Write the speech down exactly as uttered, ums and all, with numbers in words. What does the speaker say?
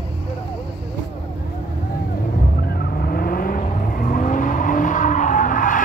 (no speech)